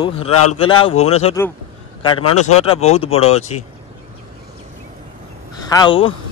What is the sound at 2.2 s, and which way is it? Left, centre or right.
Speech, left.